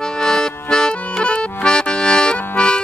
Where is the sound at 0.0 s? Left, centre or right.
Centre.